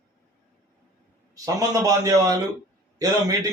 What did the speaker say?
సంబంధ బాంధవ్యాలు ఏదో మీటింగ్.